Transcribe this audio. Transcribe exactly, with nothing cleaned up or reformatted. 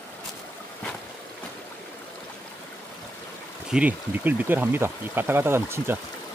길이 미끌미끌합니다. 이 까딱까딱은 진짜.